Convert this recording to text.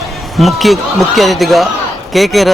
ముఖ్య అతిథిగా కేకే.